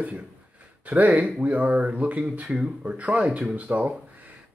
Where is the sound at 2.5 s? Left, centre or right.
Centre.